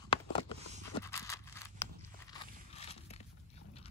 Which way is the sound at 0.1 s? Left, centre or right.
Centre.